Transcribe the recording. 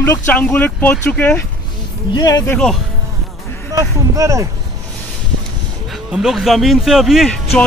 हम लोग चांगू लेक पहुंच चुके हैं। ये है देखो कितना सुंदर है। हम लोग जमीन से अभी